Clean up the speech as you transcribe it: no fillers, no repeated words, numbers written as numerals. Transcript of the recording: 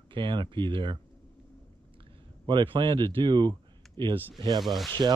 canopy there. What I plan to do is have a shallow